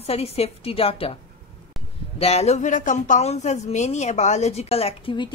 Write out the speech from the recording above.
Safety data. The aloe vera compounds has many biological activities.